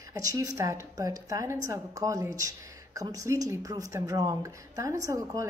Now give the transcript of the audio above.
Achieve that, but Dayananda Sagar College completely proved them wrong. Dayananda Sagar College.